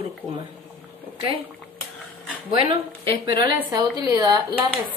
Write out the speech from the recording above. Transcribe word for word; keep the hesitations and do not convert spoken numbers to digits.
Cúrcuma, ¿ok? Bueno, espero les sea de utilidad la receta.